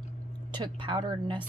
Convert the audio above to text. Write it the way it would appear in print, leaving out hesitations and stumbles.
Took powdered